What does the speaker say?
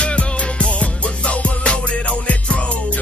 Was overloaded on that drove.